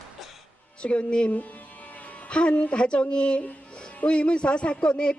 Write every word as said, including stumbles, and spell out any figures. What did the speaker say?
주교님, 한 가정이 의문사 사건에